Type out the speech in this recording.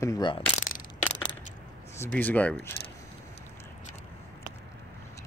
Rod. This is a piece of garbage.